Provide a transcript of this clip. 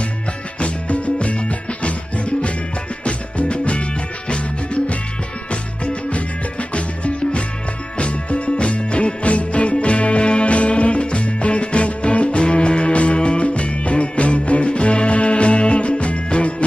(no speech)